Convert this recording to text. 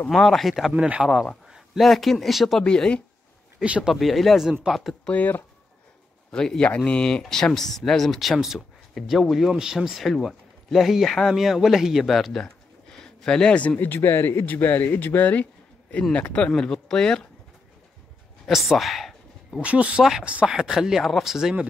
ما راح يتعب من الحرارة. لكن إشي طبيعي، إشي طبيعي، لازم تعطي الطير يعني شمس، لازم تشمسه. الجو اليوم الشمس حلوة، لا هي حامية ولا هي باردة، فلازم إجباري إجباري إجباري انك تعمل بالطير الصح. وشو الصح؟ الصح تخليه على الرفسة زي ما.